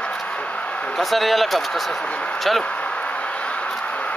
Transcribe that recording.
کسر یلہ کبو، کسر۔ چلو۔